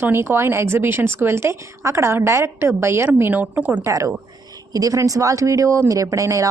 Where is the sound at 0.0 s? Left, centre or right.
Right.